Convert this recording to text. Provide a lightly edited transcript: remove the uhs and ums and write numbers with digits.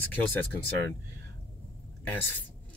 Skill set's concerned, as